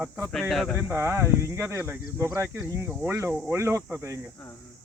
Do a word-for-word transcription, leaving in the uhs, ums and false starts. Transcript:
ಹತ್ರ ಹತ್ರ ಇರೋದ್ರಿಂದ ಹಿಂಗದೇ ಇಲ್ಲ. ಗೊಬ್ಬರ ಹಾಕಿ ಹಿಂಗೆ ಒಳ್ಳೆ ಒಳ್ಳೆ ಹೋಗ್ತದೆ ಹಿಂಗೆ. ಹಾಂ.